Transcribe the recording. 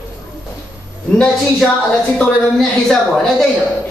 النتيجة التي طلب منا حسابها لدينا.